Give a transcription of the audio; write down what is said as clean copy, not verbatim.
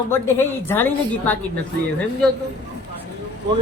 Birthday હે, એ જાણીને જ ઈ પાકીટ નથી લઈ આવ્યો, સમજો તું.